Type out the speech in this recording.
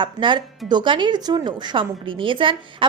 আপনার দোকানের জন্য সামগ্রী নিয়ে যান।